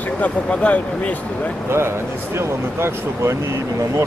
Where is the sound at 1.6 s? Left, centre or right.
Right.